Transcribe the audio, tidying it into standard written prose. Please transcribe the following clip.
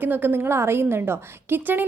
എന്നൊക്കെ നിങ്ങൾ അറിയുന്നുണ്ടോ? കിച്ചണിൽ.